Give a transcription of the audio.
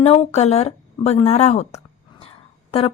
9 colour बघणार आहोत. तर.